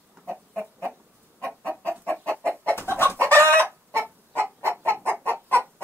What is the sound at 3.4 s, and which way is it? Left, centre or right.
Chicken, right.